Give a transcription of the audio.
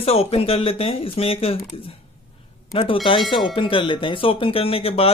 इसे ओपन कर लेते हैं। इसमें एक नट होता है, इसे ओपन कर लेते हैं। इसे ओपन करने के बाद।